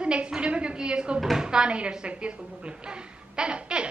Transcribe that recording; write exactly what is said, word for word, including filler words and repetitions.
Next video में, क्योंकि इसको भूखा नहीं रख सकती, इसको भूख लगती है। चलो चलो।